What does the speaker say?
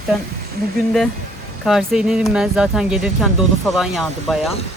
Bugün de Kars'a iner inmez zaten gelirken dolu falan yağdı bayağı.